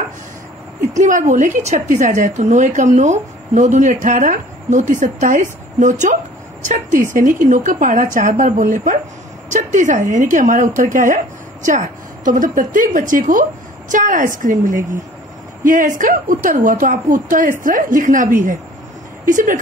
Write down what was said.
इतनी बार बोले कि 36 आ जाए। तो 9 एकम 9, 9 दूनी 18, 9 3 27, 9 चौक 36, यानी कि 9 का पहाड़ा 4 बार बोलने पर 36 आया, यानी कि हमारा उत्तर क्या आया 4। तो मतलब प्रत्येक बच्चे को 4 आइसक्रीम मिलेगी। यह इसका उत्तर हुआ। तो आपको उत्तर इस तरह लिखना भी है। इसी प्रकार।